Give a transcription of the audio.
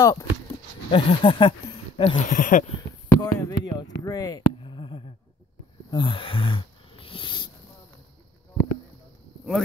Up. Recording a video, it's great. Look.